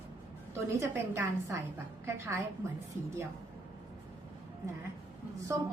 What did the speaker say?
ตัวนี้จะเป็นการใส่แบบคล้ายๆ เหมือนสีเดียว นะ ส้ม